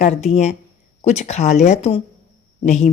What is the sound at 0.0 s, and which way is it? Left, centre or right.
A woman's voice, left.